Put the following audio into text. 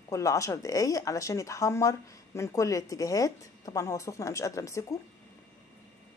كل 10 دقايق علشان يتحمر من كل الاتجاهات. طبعا هو سخن، أنا مش قادرة امسكه.